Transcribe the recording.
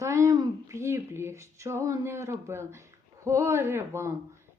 Читаємо Біблію, що вони робили. Горе вам!